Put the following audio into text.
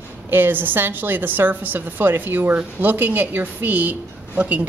is essentially the surface of the foot. If you were looking at your feet, looking